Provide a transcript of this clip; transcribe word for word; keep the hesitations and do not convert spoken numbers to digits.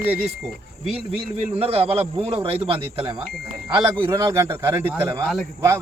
తీసుకో. వీళ్ళు వీళ్ళు వీళ్ళు ఉన్నారు కదా, వాళ్ళ భూములకు రైతు బంధు ఇస్తలేమా? వాళ్ళకు ఇరవై నాలుగు గంటలు కరెంట్ ఇస్తలేమా? వా-